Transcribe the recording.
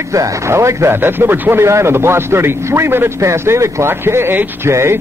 That. I like that. That's number 29 on the Boss 30. 3 minutes past 8 o'clock, KHJ.